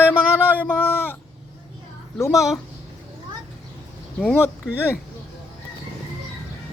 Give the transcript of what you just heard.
Yung mga ano, yung mga luma oh. Ngungot, kuya.